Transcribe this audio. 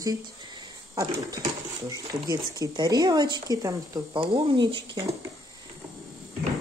А тут тоже то детские тарелочки, там то половнички.